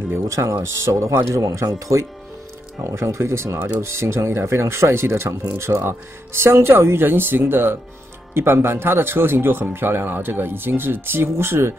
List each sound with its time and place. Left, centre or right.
0.4 s speech: right
3.8 s speech: right